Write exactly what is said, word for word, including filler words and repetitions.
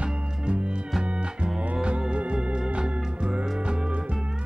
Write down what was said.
Over.